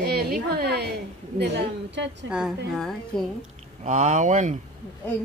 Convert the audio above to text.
El hijo de la muchacha. Ajá, sí. Ah, bueno.